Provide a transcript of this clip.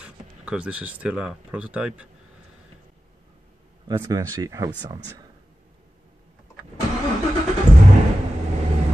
Because this is still a prototype. Let's go and see how it sounds.